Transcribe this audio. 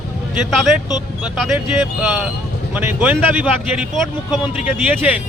যে তাদের যে মানে গোয়েন্দা বিভাগ যে রিপোর্ট মুখ্যমন্ত্রীকে দিয়েছেন।